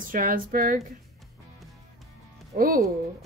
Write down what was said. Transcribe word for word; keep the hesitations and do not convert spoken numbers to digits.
Strasburg. Ooh.